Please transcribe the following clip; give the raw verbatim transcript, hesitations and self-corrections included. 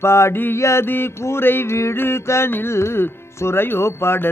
பாடியது கூரை வீடு தனில் சுரையோ பாடல்.